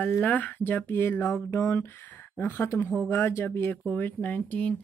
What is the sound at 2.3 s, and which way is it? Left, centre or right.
Speech, left.